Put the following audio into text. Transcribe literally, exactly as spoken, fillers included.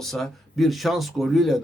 Olsa bir şans golüyle.